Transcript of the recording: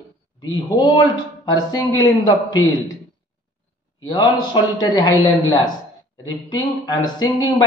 Behold her single in the field, yon solitary Highland lass, reaping and singing by.